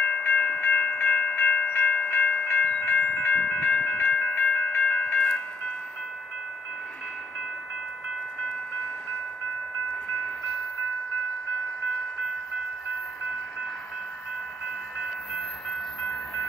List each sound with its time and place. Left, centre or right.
0.2 s wind chime: centre
16.0 s train: centre